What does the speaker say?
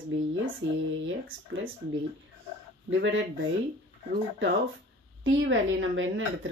B is ax plus b divided by root of t value நம்ம என்ன எடுத்திருக்கோம்?